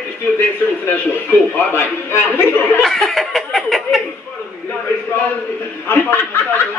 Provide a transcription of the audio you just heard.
Studio Dancer International. Cool. All right, bye. I'm proud of myself.